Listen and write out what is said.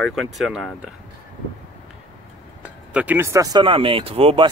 Ar-condicionado. Tô aqui no estacionamento, vou